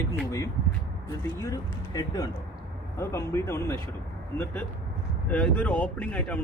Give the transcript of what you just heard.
Move ചെയ്യും. എന്നിട്ട് ഈ ഒരു ഹെഡ് കണ്ടോ, അത് കംപ്ലീറ്റ് നമ്മൾ മെഷ് ഇടും. എന്നിട്ട് ഇതൊരു ഓപ്പണിംഗ് ആയിട്ട് നമ്മൾ.